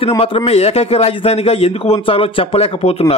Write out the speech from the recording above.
మాత్రమే ఏకైక రాజధానిగా ఎందుకు ఉంచాలో చెప్పలేకపోతున్నారు.